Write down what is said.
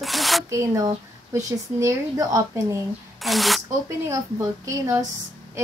Of the volcano, which is near the opening, and this opening of volcanoes